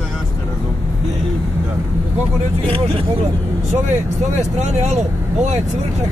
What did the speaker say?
Ja ste razumijem. Da. Kako neću ga može pogledati? S ove strane, alo, ovaj cvrčak.